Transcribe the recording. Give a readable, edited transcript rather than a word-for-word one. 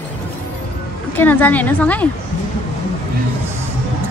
किन जाने होइन सँगै?